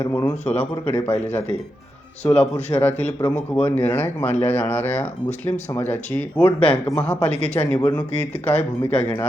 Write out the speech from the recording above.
म्हणून सोलापूरकडे पाहिले जाते. सोलापूर शहरातील प्रमुख व निर्णायक मानल्या जाणाऱ्या मुस्लिम समाजाची वोट बँक महापालिकेच्या निवडणुकीत काय भूमिका घेणार?